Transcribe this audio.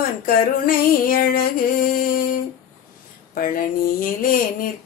கருணை அழகு. பழனியிலே.